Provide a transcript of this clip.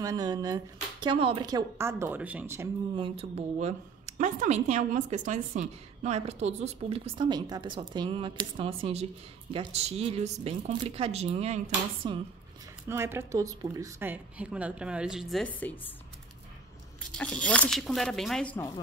Nana, que é uma obra que eu adoro, gente, é muito boa. Mas também tem algumas questões, assim, não é pra todos os públicos também, tá, pessoal? Tem uma questão, assim, de gatilhos bem complicadinha, então, assim, não é pra todos os públicos. É recomendado pra maiores de 16. Assim, eu assisti quando era bem mais nova.